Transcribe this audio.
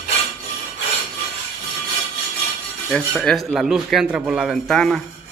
Esta es la luz que entra por la ventana.